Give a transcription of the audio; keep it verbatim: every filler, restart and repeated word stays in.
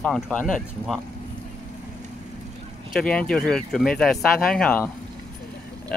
放船的情况。这边就是准备在沙滩上。